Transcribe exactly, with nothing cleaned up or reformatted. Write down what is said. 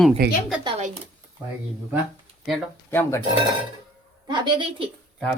કેમ થઈ ગયું? કરતા વાગ્યું? વાગી ગયું. હા, કે તો કેમ કરતા? ધાબે ગઈ થી.